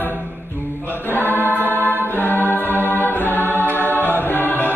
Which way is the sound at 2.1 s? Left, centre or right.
Left.